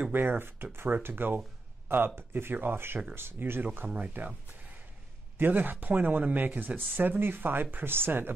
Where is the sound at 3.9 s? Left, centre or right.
Right.